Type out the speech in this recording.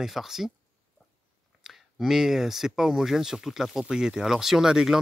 Est farci, mais c'est pas homogène sur toute la propriété. Alors si on a des glands